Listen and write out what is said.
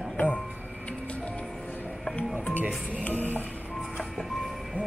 Ah. Okay.